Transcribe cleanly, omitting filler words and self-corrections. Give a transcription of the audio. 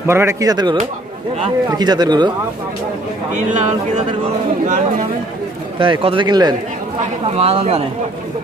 বড় ভাইটা কি জাতের গরু? কি জাতের গরু? তাই কত দিয়ে কিনলেন?